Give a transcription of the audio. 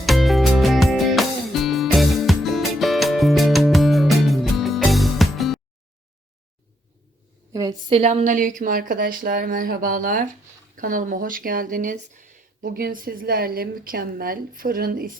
Evet, selamünaleyküm arkadaşlar, merhabalar. Kanalıma hoş geldiniz. Bugün sizlerle mükemmel fırın.